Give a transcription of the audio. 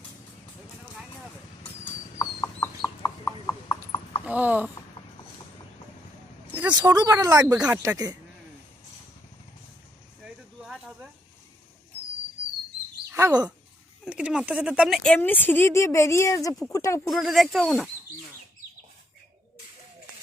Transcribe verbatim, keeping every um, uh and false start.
ও, এটা সরু পাড়া লাগবে ঘাটটাকে। হ্যাঁ গো, কিছু মাথার সাথে তার মানে এমনি সিঁড়ি দিয়ে বেরিয়ে যে পুকুরটা পুরোটা দেখতে পাবো না।